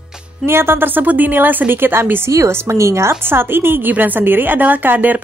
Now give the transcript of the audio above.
Niatan tersebut dinilai sedikit ambisius, mengingat saat ini Gibran sendiri adalah kader.